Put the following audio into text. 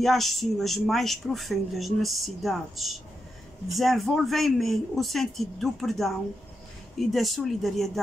E às suas mais profundas necessidades. Desenvolve em mim o sentido do perdão e da solidariedade.